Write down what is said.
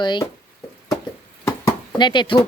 ย ได้แต่ทุบ